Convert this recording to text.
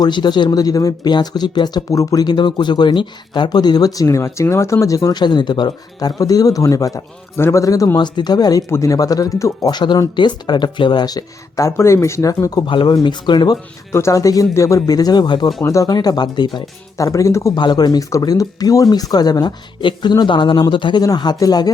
পরিচিত আছে। এর মধ্যে দিয়ে দেবো পেঁয়াজ কুচি, পেঁয়াজটা পুরোপুরি কিন্তু আমি কুচো করে নিই। তারপর দিয়ে দেবো চিংড়ি মাছ। চিংড়ি মাছ তোমরা যে কোনো সাইজে নিতে পারো। তারপর দিয়ে দেবো ধনে পাতা। ধনে পাতাটা কিন্তু মাস্ট দিতে হবে, আর এই পুদিনা পাতাটার কিন্তু অসাধারণ টেস্ট আর একটা ফ্লেভার আসে। তারপরে এই মেশিনটাকে আমি খুব ভালোভাবে মিক্স করে নেবো। তো চালাতে কিন্তু দু একবার বেঁধে যাবে, ভয় পাওয়ার কোনো দরকার নেই, এটা বাদ দিতেই পারে। তারপরে কিন্তু খুব ভালো করে মিক্স করবে, কিন্তু পিওর মিক্স করা যাবে না, একটু যেন দানা দানা মতো থাকে, যেন হাতে লাগে।